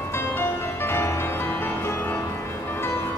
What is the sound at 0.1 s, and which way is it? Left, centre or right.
Music, left.